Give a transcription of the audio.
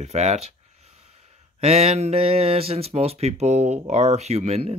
Fat. And since most people are human